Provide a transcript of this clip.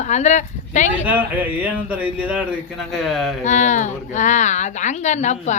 ಅಂದ್ರ ತಂಗಿ. ಏನಂತಾರ, ಇಲ್ಲಿ ಇದಾಳ್ರಿ ಈಕಿ ನಂಗೆ. ಅದ್ ಹಂಗನ್ನಪ್ಪ.